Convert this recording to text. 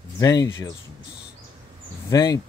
Vem, Jesus. Vem,